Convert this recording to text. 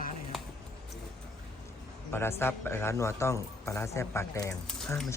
ปลาร้าแซ่บปลาร้านัวต้องปลาร้าแซ่บปากแดงฮะไม่